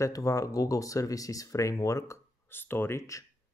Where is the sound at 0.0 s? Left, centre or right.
Left.